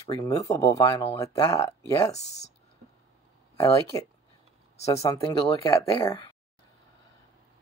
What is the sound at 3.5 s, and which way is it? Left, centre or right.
Speech, centre.